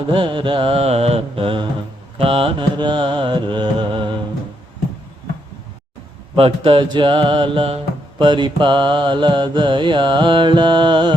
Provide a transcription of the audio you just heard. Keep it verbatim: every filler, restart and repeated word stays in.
కానరార. భక్తజాల పరిపాల దయాళ.